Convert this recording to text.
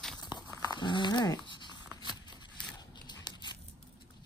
All right.